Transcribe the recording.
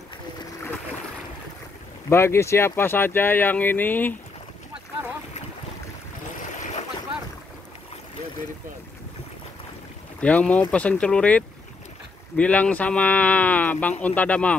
Bagi siapa saja yang ini yang mau pesan celurit, bilang sama Bang Ontadama.